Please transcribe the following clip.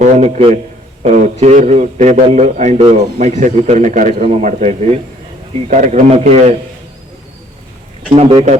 ಭವನಕ್ಕೆ chair, table and mic set ವಿತರಣೆ ಕಾರ್ಯಕ್ರಮ ಮಾಡ್ತಾ ಇದ್ದೀವಿ. ಈ ಕಾರ್ಯಕ್ರಮಕ್ಕೆ ಇನ್ನ ಬೇಕಾದ.